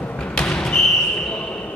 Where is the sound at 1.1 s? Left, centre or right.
Centre.